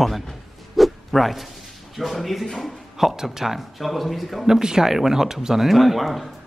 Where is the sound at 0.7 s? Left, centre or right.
Centre.